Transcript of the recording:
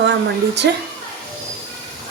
થવા માંડી છે.